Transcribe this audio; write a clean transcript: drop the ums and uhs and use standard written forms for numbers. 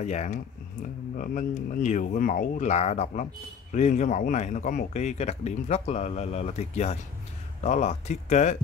Dạng, nó nhiều cái mẫu lạ độc lắm. Riêng cái mẫu này nó có một cái đặc điểm rất là tuyệt vời, đó là thiết kế.